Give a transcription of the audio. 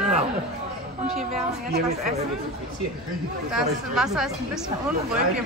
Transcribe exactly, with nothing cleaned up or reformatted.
Und hier werden wir jetzt was essen. Das Wasser ist ein bisschen unruhig. Wir